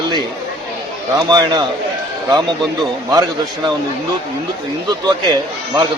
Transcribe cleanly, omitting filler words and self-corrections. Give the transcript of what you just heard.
ಅಲ್ಲಿ ರಾಮಾಯಣ, ರಾಮ ಬಂದು ಮಾರ್ಗದರ್ಶನ, ಒಂದು ಹಿಂದುತ್ವಕ್ಕೆ ಮಾರ್ಗದರ್ಶನ.